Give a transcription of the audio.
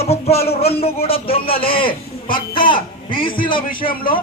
ప్రభుత్వాలు రెండు కూడా దొంగలే. పక్కా బీసీల విషయంలో.